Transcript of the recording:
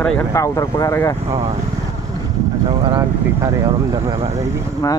ꯈꯔ ꯇꯥꯎꯊꯔꯛꯄ ꯈꯔꯒ꯫ ꯑꯆꯧ ꯑꯔꯥꯡ ꯈꯔ ꯌꯥꯎꯔꯝꯗꯕ ꯑꯗꯩꯗꯤ꯫ ꯃꯥꯅꯦ꯫